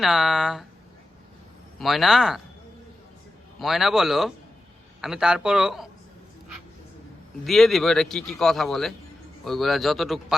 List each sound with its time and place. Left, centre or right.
0.0 s speech: centre
1.8 s speech: centre
3.6 s speech: centre
7.4 s speech: centre